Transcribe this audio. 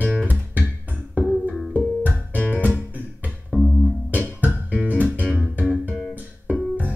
(no speech)